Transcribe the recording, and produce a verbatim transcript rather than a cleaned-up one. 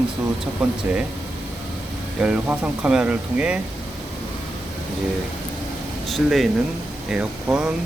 수 첫 번째, 열화상 카메라를 통해 이제 실내에 있는 에어컨.